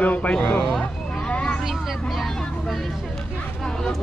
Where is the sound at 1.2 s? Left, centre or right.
Left.